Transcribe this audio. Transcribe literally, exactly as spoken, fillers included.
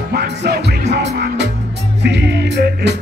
Man so wing how man feel it.